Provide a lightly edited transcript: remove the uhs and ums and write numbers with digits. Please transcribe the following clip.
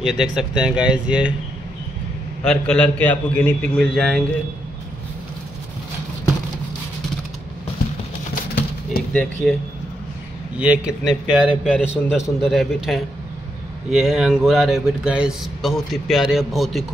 ये देख सकते हैं गाइस, ये हर कलर के आपको गिनी पिग मिल जाएंगे। एक देखिए, ये कितने प्यारे प्यारे सुंदर सुंदर रैबिट हैं। ये है angora rabbit guys, बहुत ही प्यारे बहुत ही।